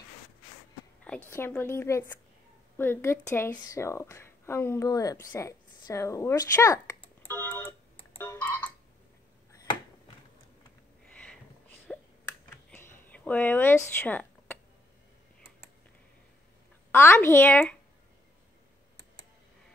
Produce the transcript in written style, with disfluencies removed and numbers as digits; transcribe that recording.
I can't believe it's a good taste, so I'm really upset. So where's Chuck? Where is Chuck? I'm here.